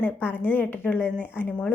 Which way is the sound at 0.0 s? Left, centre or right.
Left.